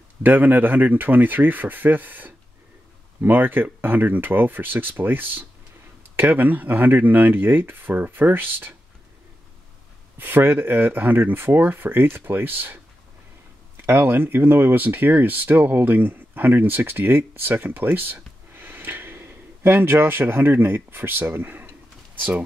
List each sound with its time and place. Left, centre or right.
0.2 s speech: right
10.1 s speech: right
13.8 s speech: right